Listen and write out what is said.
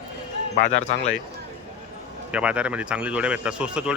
बाजार चांगला आहे. या बाजारामध्ये चांगली जोड्या भेटतात, स्वस्त जोड्या.